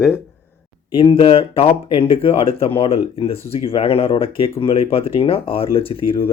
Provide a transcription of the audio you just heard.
இந்த டாப் எண்டுக்கு அடுத்த மாடல் இந்த சுசுகி வேகனாரோட கேட்கும் விலை பார்த்துட்டிங்கன்னா 6,20,000.